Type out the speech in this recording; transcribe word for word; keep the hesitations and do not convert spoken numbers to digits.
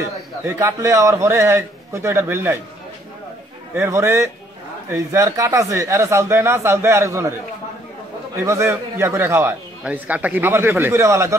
এই কাটলে আবার পরে হ্যাঁ কইতো এটা বেল নাই। এরপরে এই যার কাঠ আছে এরা চাল দেয় না, চাল দেয় আরেকজনের, এইভাবে ইয়া করে খাওয়ায়। মানে কাঠটা কি বিক্রি করে ফেলে? করে ফেলায়।